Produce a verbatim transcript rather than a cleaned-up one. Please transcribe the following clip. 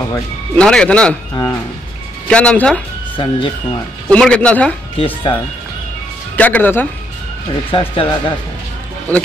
नहाने गया था ना? हाँ। क्या नाम था? संजीव कुमार। उम्र कितना था? तीस साल। क्या करता था? रिक्शा चलाता था। मतलब।